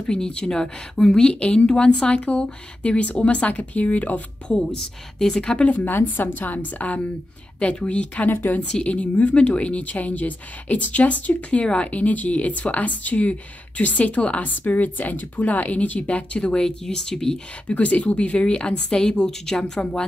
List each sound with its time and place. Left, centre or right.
0.0 s speech: left
4.6 s a woman's voice: centre
5.7 s a woman's voice: left
7.5 s speech: left
8.3 s a woman's voice: left
8.8 s speech: left
11.6 s speech: left
11.9 s speech: left
14.4 s speech: left
16.3 s a woman's voice: left
17.6 s speech: left